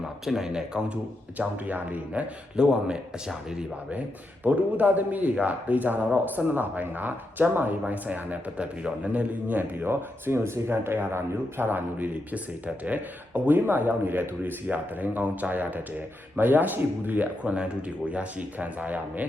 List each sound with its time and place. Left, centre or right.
0.3 s speech: centre
1.4 s speech: right
2.6 s speech: centre